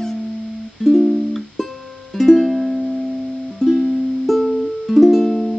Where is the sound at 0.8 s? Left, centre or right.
Centre.